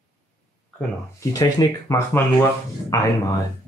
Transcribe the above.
Genau. Die Technik macht man nur einmal.